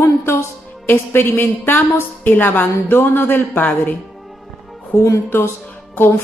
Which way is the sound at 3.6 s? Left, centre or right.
Left.